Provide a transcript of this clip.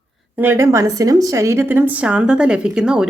നിങ്ങളുടെ മനസ്സിനും ശരീരത്തിനും ശാന്തത ലഭിക്കുന്ന ഒരു